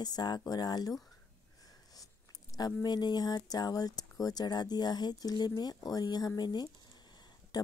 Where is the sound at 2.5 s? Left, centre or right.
Left.